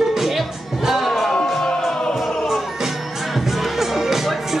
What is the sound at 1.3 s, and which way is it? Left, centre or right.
Music, centre.